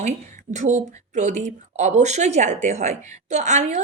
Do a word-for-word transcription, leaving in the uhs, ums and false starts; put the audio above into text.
ধূপ প্রদীপ অবশ্যই জ্বালতে হয়। তো আমিও।